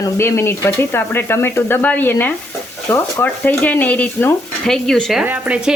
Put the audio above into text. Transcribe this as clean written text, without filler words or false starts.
2 minute પછી તો આપણે ટમેટું દબાવીએ ને તો કટ થઈ જાય ને એ રીતનું થઈ ગયું છે. હવે આપણે છે.